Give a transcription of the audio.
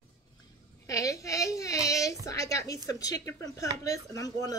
Hey, hey, hey. So I got me some chicken from Publix, and I'm going to